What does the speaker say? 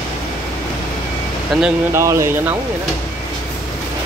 Anh Nhân đo liền cho nóng vậy đó.